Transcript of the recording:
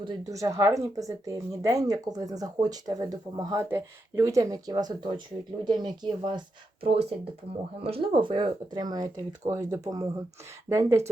Будуть дуже гарні, позитивні. День, в якому ви захочете ви допомагати людям, які вас оточують, людям, які вас просять допомоги. Можливо, ви отримаєте від когось допомогу. День для цього.